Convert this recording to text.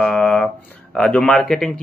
जो मार्केटिंग।